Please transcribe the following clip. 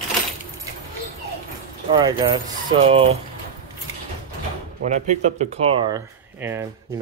All right, guys, so when I picked up the car and,